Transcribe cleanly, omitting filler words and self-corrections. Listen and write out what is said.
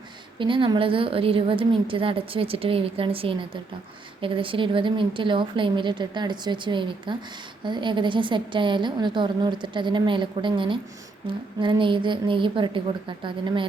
പിന്നെ നമ്മളത് ഒരു 20 മിനിറ്റ് ഇത് അടച്ച് വെച്ചിട്ട് വേവിക്കുകയാണ് ചെയ്യുന്നത് കേട്ടോ. ഏകദേശം ഒരു 20 മിനിറ്റ് ലോ ഫ്ലെയിമിലിട്ടിട്ട് അടച്ച് വെച്ച് വേവിക്കുക. അത് ഏകദേശം സെറ്റായാൽ ഒന്ന് തുറന്ന് കൊടുത്തിട്ട് അതിന്റെ മേലെ കൂടെ ഇങ്ങനെ ഇങ്ങനെ നെയ്യ് പുരട്ടി കൊടുക്കുക കേട്ടോ. അതിന്റെ മേലെ.